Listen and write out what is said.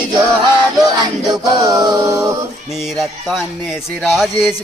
జోహార్లు అందుకో. నీ రక్తాన్ని సిరాజేసి.